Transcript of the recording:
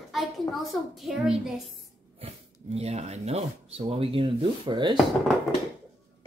I can also carry this. Yeah, I know. So what we gonna do first?